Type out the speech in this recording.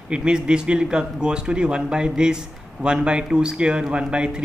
It means this will goes to the 1 by this, 1 by 2 square, 1 by 3.